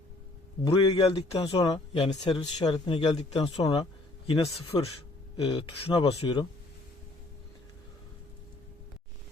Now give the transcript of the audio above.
Buraya geldikten sonra, yani servis işaretine geldikten sonra yine 0 tuşuna basıyorum.